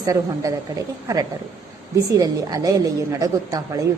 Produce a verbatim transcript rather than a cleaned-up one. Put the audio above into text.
ಕೆಸರು ಹೊಂಡದ ಕಡೆಗೆ ಹೊರಟರು. ಬಿಸಿಲಲ್ಲಿ ಅಲೆಯಲೆಯು ನಡುಗುತ್ತಾ ಹೊಳೆಯುತ್ತಿತ್ತು.